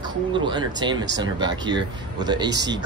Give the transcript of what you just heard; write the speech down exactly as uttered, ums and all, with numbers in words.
Cool little entertainment center back here with an A C.